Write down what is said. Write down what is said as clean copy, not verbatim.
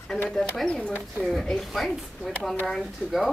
And with that win, you move to 8 points with one round to go.